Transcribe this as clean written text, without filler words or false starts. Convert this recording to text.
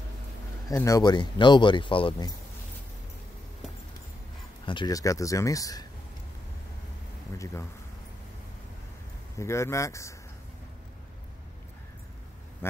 And nobody followed me. Hunter just got the zoomies. Where'd you go? You good, Max?